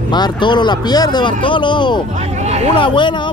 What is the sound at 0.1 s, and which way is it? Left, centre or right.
Speech, centre.